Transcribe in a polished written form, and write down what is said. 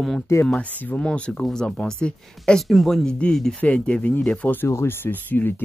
Commentez massivement ce que vous en pensez. Est-ce une bonne idée de faire intervenir des forces russes sur le